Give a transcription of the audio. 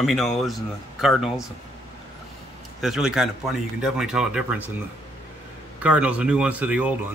Rummynose and the Cardinals. That's really kind of funny. You can definitely tell a difference in the Cardinals, the new ones to the old ones.